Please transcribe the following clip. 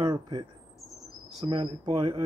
Parapet surmounted by